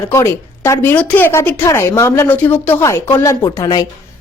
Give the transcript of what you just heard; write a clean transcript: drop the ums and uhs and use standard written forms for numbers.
করে। তার বিরুদ্ধে একাধিক ধারায় মামলা নথিভুক্ত হয় কল্যাণপুর থানায়।